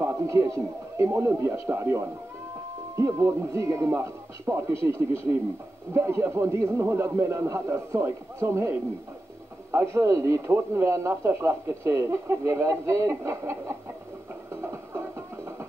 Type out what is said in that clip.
Garmisch-Partenkirchen im Olympiastadion. Hier wurden Sieger gemacht, Sportgeschichte geschrieben. Welcher von diesen 100 Männern hat das Zeug zum Helden? Axel, die Toten werden nach der Schlacht gezählt. Wir werden sehen.